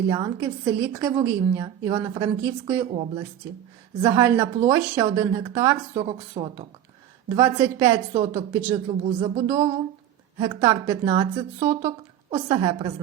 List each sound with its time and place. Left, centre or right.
0.1 s a woman's voice: centre
2.9 s a woman's voice: right
4.0 s a woman's voice: centre
7.3 s a woman's voice: centre
10.3 s a woman's voice: centre